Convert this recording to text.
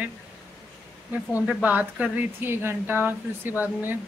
मैं फ़ोन पे बात कर रही थी 1 घंटा, फिर उसके बाद में।